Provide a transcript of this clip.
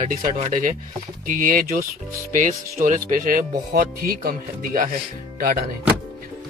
Disadvantage है कि ये जो space, storage space है बहुत ही कम दिया है टाटा ने।